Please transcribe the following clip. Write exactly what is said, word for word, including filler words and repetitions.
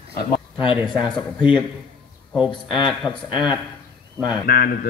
ឲ្យបថែរក្សាសុខភាព ហូបស្អាត ផឹកស្អាត បាទ ដាន។